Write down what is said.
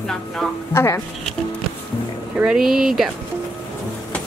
Knock, knock. Okay. Okay, ready, go.